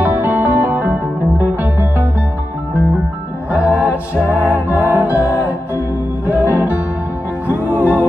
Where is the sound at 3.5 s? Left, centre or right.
Right.